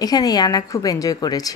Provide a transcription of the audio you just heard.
এখানে ইয়ানা খুব এনজয় করেছে।